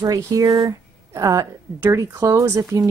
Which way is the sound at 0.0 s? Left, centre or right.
Right.